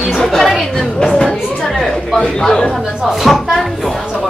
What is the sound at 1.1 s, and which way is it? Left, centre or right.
Speech, centre.